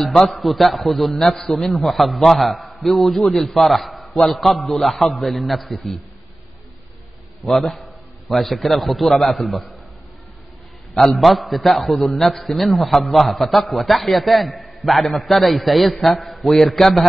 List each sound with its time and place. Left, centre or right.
0.0 s a man's voice: centre
8.3 s a man's voice: centre
11.1 s a man's voice: centre